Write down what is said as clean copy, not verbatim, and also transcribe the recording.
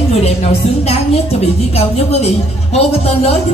Người đẹp nào xứng đáng nhất cho vị trí cao nhất quý vị hô cái tên lớn.